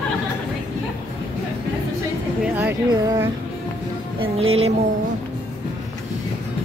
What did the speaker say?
We are here in Lilymu.